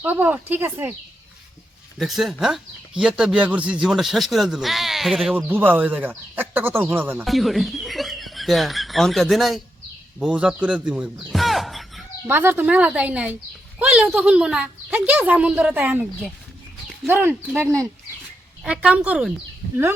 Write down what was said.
হবো, ঠিক আছে। দেখছে, হ্যাঁ, কি একটা বিয়া করছি, জীবনটা শেষ করে দিল। থেকে থেকে আবার বুবা হয়ে জায়গা, একটা কথা শোনা যায় না। কে অন কে দে নাই, বউ জাত করে দিব একবারে। বাজার তো মেলা তাই নাই, কইলেও তো শুনবো না। থাক গিয়ে যা মন ধরে তাই আনুক গে। ধরুন ব্যাগ নেন। এক কাম করুন।